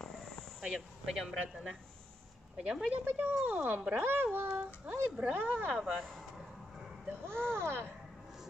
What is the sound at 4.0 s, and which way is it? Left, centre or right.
A woman's voice, right.